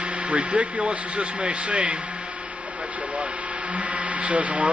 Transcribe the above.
Ridiculous as this may seem, I'll bet you lunch. He says we're